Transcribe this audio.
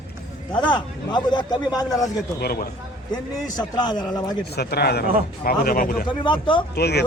दादा, मागू द्या, कमी मागणाराच घेतो. त्यांनी 17,000ला मागितलं. 17,000. मागू द्या, मागू द्या. जो कमी मागतो तोच घेतो.